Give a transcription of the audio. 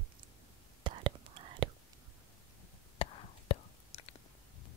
タルマル。タロ。